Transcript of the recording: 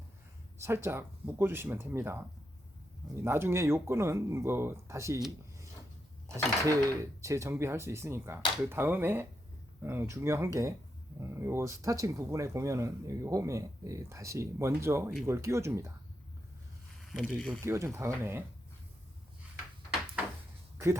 살짝 묶어주시면 됩니다. 나중에 요 끈은 뭐 다시 재정비할 수 있으니까. 그 다음에 중요한 게 요 starching 부분에 보면은 여기 홈에 다시 먼저 이걸 끼워줍니다. 먼저 이걸 끼워준 다음에 그